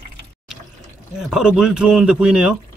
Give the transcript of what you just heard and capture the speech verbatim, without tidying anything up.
예, 바로 물 들어오는데 보이네요.